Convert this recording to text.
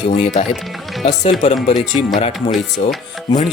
घेऊन येत आहेत अस्सल परंपरेची मराठमोळी चव म्हणजे.